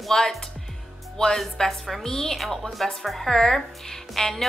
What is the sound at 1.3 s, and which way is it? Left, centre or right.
A woman's voice, centre.